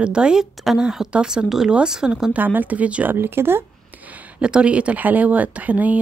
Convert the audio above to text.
الدايت، أنا هحطها في صندوق الوصف. أنا كنت عملت فيديو قبل كده لطريقة الحلاوة الطحينية.